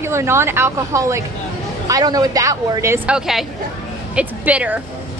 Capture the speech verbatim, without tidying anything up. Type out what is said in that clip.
Non-alcoholic, I don't know what that word is. Okay, it's bitter.